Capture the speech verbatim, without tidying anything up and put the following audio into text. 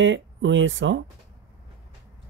의해서.